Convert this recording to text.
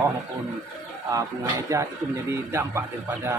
Maupun Bunga Eja itu menjadi dampak daripada.